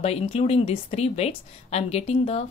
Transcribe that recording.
By including these three weights, I am getting the